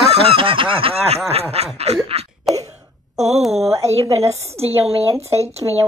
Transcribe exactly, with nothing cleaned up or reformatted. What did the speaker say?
Oh, are you gonna steal me and take me